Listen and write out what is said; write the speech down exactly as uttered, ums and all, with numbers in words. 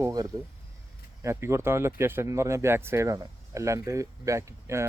പോകരുത്. മാപ്പിൽ കൊടുത്ത ലൊക്കേഷൻ എന്ന് പറഞ്ഞാൽ ബാക്ക് സൈഡാണ്, അല്ലാണ്ട് ബാക്ക്.